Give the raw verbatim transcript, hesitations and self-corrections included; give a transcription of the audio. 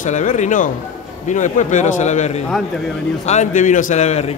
Salaverry no, vino después Pedro No, Salaverry. Antes había venido Salaverry. Antes vino Salaverry.